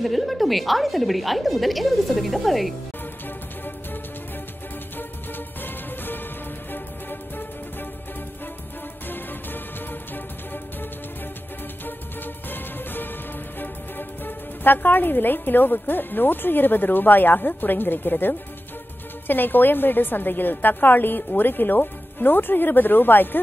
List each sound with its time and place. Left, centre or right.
0.0 s a woman's voice: centre
5.6 s music: left
10.1 s music: left
12.4 s music: left
13.6 s a woman's voice: left